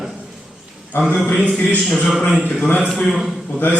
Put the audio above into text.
Антиукраїнські рішення вже прийняті Донецькою, Одеською.